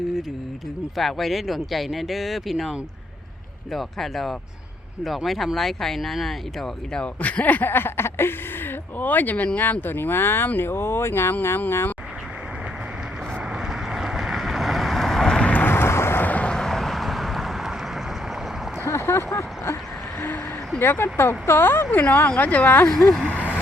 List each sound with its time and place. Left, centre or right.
0.9 s speech: centre
6.9 s speech: left
13.4 s boat: centre
15.6 s vehicle: left
16.2 s vehicle: left
16.5 s vehicle: centre
18.9 s a sound: left
20.1 s a sound: left
20.7 s speech: left